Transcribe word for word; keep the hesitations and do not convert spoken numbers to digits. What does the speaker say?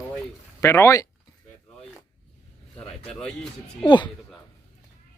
แปดร้อย แปดร้อย เท่าไหร่แปดร้อยยี่สิบสี่ อู้ หรือเปล่า